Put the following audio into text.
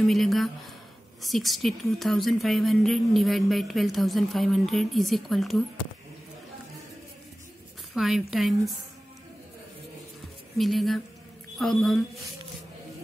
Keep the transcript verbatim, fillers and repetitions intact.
मिलेगा sixty two thousand five hundred divide by twelve thousand five hundred is equal to five times मिलेगा। अब हम।